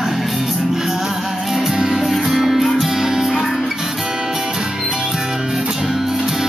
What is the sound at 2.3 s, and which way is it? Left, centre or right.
Music, centre.